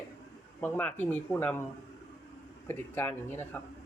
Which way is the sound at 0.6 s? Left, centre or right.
Centre.